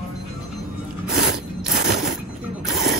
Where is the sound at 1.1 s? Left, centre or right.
Right.